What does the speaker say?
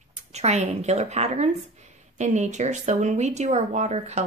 triangular patterns in nature. So when we do our watercolor,